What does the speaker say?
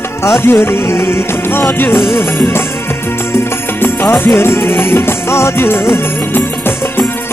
Adieu ليك adieu، adieu ليك adieu.